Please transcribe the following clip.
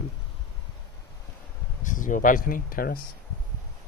This is your balcony, terrace.